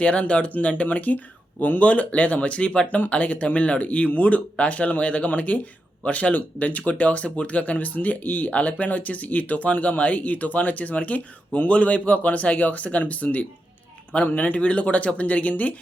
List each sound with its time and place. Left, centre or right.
0.0 s speech: left